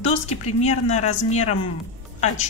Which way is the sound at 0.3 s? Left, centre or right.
Left.